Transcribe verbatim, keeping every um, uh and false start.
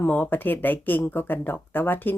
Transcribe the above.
หมอประเทศใดเก่งก็กันดอก แต่ว่าที่